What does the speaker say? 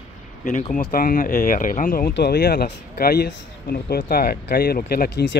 Miren cómo están arreglando aún todavía las calles. Bueno, toda esta calle, lo que es la 15.